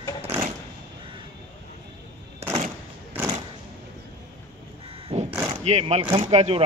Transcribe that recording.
ये मलखम्ब का जो